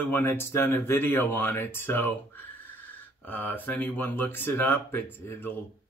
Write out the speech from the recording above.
One that's done a video on it, so if anyone looks it up, it'll